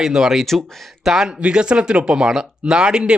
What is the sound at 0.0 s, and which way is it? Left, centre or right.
Speech, centre.